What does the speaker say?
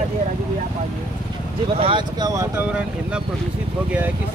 राजू भैया, आप आइए। जी बताइए। आज का वातावरण इतना प्रदूषित हो गया है कि।